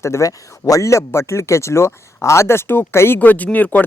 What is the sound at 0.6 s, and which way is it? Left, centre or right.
Speech, left.